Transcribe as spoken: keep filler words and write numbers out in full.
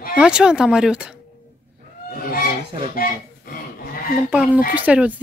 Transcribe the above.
Ну а что она там орет? Ну, ну пусть орет.